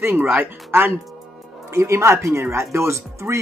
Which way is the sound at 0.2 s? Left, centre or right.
Right.